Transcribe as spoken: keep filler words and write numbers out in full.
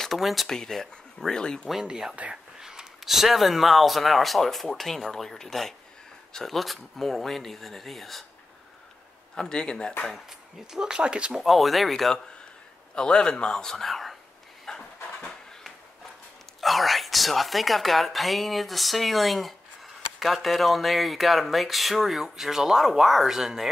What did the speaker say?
The wind speed at? Really windy out there. Seven miles an hour. I saw it at fourteen earlier today. So it looks more windy than it is. I'm digging that thing. It looks like it's more. Oh, there we go. eleven miles an hour. All right, so I think I've got it painted the ceiling. Got that on there. You gotta make sure you, there's a lot of wires in there.